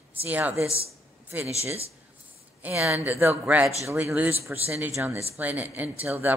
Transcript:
See how this finishes. And they'll gradually lose percentage on this planet until they'll